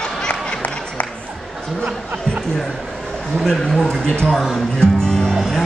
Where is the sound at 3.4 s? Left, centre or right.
Centre.